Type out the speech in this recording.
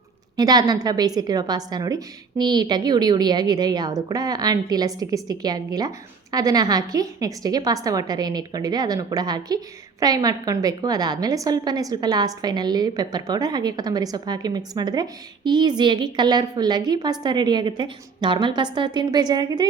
ಇದಾದ ನಂತರ ಬೇಯಿಸಿಟ್ಟಿರೋ ಪಾಸ್ತಾ ನೋಡಿ, ನೀಟಾಗಿ ಉಡಿ ಉಡಿಯಾಗಿದೆ, ಯಾವುದು ಕೂಡ ಅಂಟಿಲ್ಲ, ಸ್ಟಿಕ್ಕಿ ಸ್ಟಿಕ್ಕಿ ಆಗಿಲ್ಲ. ಅದನ್ನು ಹಾಕಿ ನೆಕ್ಸ್ಟಿಗೆ ಪಾಸ್ತಾ ವಾಟರ್ ಏನು ಇಟ್ಕೊಂಡಿದೆ ಅದನ್ನು ಕೂಡ ಹಾಕಿ ಫ್ರೈ ಮಾಡ್ಕೊಳ್ಬೇಕು. ಅದಾದಮೇಲೆ ಸ್ವಲ್ಪನೇ ಸ್ವಲ್ಪ last finally pepper powder ಹಾಗೆ ಕೊತ್ತಂಬರಿ ಸೊಪ್ಪು ಹಾಕಿ ಮಿಕ್ಸ್ ಮಾಡಿದ್ರೆ ಈಸಿಯಾಗಿ ಕಲರ್ಫುಲ್ಲಾಗಿ ಪಾಸ್ತಾ ರೆಡಿ ಆಗುತ್ತೆ. ನಾರ್ಮಲ್ ಪಾಸ್ತಾ ತಿಂದು ಬೇಜಾರಾಗಿದ್ದರೆ.